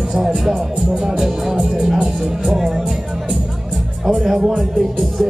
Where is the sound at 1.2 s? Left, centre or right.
Centre.